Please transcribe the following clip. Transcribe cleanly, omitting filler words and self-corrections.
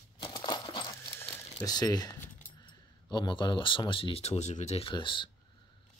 Let's see. Oh my god, I got so much of these tools, it's ridiculous.